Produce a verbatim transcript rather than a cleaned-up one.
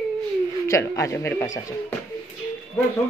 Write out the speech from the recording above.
चलो आ जाओ मेरे पास आ जाओ। बस।